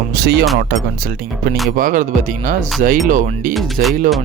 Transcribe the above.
Zion auto consulting. இப்போ நீங்கள் பார்க்குறது பார்த்தீங்கன்னா ஜைலோ வண்டி. ஜைலோ.